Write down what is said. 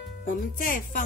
我们再放。